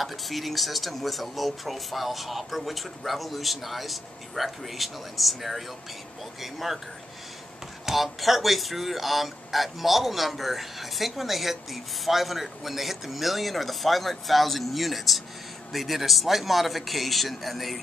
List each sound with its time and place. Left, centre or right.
0.0 s speech: centre
7.8 s speech: centre